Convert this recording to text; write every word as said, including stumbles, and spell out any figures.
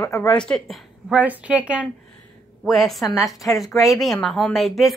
A roasted roast chicken with some mashed potatoes gravy and my homemade biscuits.